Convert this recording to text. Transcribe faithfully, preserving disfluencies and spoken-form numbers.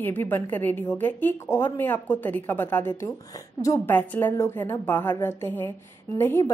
ये भी बनकर रेडी हो गया। एक और मैं आपको तरीका बता देती हूँ, जो बैचलर लोग हैं ना, बाहर रहते हैं, नहीं।